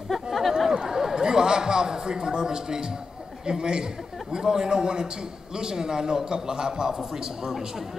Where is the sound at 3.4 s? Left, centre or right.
Right.